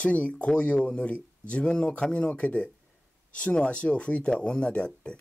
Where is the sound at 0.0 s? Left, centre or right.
Left.